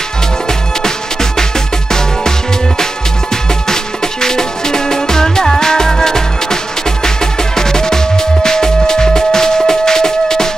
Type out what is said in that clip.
Reaches to the light.